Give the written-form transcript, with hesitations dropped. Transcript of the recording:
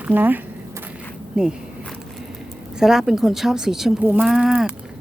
นะ นี่ ซาร่าเป็นคนชอบสีชมพูมาก